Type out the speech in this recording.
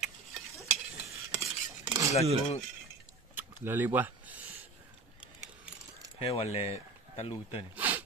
လၢလံပှၤ ဖဲဝဲလဲၤတၢ်လူၢ်ကတၢၢ်န့ၣ်